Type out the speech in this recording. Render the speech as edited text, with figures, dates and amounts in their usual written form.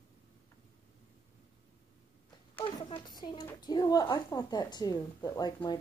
Oh, I forgot to say number 2. You know what? I thought that too, that like my